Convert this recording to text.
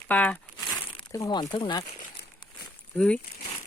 ป่า เทิงฮ้อนเทิงหนัก เฮ้ย